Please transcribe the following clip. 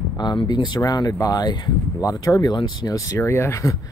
Being surrounded by a lot of turbulence, you know, Syria,